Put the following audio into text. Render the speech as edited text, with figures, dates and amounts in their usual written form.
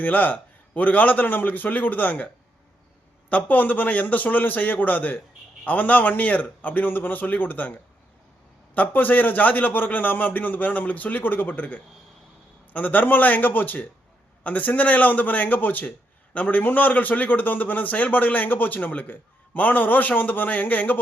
புரியுதுங்களா? ஒரு காலத்தில் நம்மளுக்கு சொல்லி கொடுத்தாங்க, தப்பை வந்து பண்ண எந்த சூழலும் செய்யக்கூடாது, அவன் தான் வன்னியர் அப்படின்னு வந்து பண்ண சொல்லி கொடுத்தாங்க. தப்பு செய்யற ஜாதியில பிறக்கல நாம அப்படின்னு வந்து பண்ண நம்மளுக்கு சொல்லி கொடுக்கப்பட்டிருக்கு. அந்த தர்மம்லாம் எங்க போச்சு? அந்த சிந்தனையெல்லாம் வந்து பண்ண எங்க போச்சு? நம்மளுடைய முன்னோர்கள் சொல்லி கொடுத்த வந்து பண்ண செயல்பாடுகள்லாம் எங்க போச்சு? நம்மளுக்கு மான ரோஷம் வந்து பண்ண எங்க?